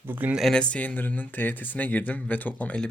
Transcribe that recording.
Bugün Enes Yayınları'nın TYT'sine girdim ve toplam 55